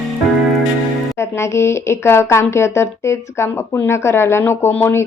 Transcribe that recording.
ना की एक काम केलं तर तेच काम पुन्हा करायला नको म्हणून.